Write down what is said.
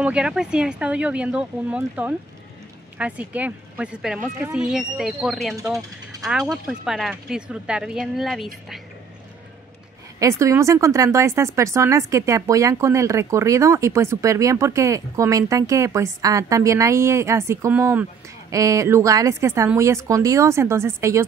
Como quiera, pues sí ha estado lloviendo un montón. Así que pues esperemos que sí esté corriendo agua, pues para disfrutar bien la vista. Estuvimos encontrando a estas personas que te apoyan con el recorrido y pues súper bien, porque comentan que pues también hay así como lugares que están muy escondidos, entonces ellos